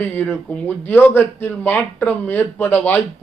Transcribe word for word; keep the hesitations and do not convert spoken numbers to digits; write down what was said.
இருக்கும். உத்தியோகத்தில் மாற்றம் ஏற்பட வாய்ப்பு.